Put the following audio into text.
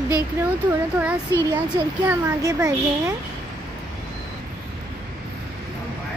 देख रहे हो थोड़ा थोड़ा सीढ़ियाँ चढ़ के हम आगे बढ़ रहे हैं।